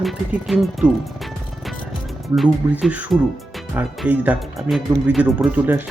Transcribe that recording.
থেকে কিন্তু ব্লু ব্রিজের শুরু। আর এই দেখ, আমি একদম ব্রিজের ওপরে চলে আসছি।